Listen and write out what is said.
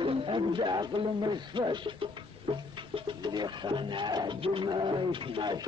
هكذا عقله ما يصفاش، اللي خان عهده ما يسمعش.